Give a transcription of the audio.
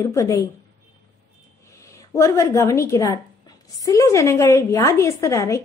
இருப்பதை ஒருவர் கவனிக்கிறார். சில ஜனங்கள் வியாதியஸ்தர் அறை.